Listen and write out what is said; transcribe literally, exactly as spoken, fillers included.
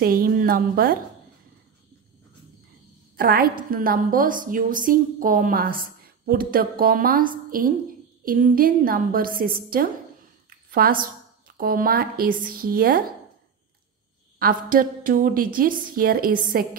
Same number. Write the numbers using commas. Put the commas in Indian number system. First comma is here. After two digits, here is second.